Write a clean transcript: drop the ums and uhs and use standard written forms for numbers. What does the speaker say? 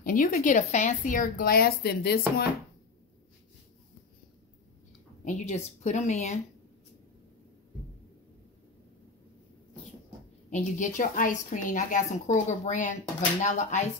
And you could get a fancier glass than this one. And you just put them in. And you get your ice cream. I got some Kroger brand vanilla ice